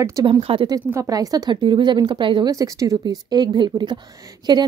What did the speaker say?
But जब हम खाते थे इनका प्राइस था 30 रुपीज़, अब इनका प्राइस हो गया 60 रुपीज़ एक भेलपुरी का। खैर।